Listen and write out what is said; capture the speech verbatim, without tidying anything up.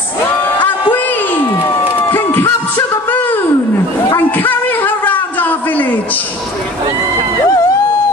And we can capture the moon and carry her round our village.